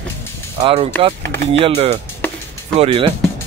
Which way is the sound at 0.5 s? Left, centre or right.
Right.